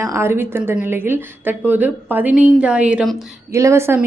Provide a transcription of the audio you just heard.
அறிவித்திருந்த நிலையில் தற்போது 15,000 இலவச.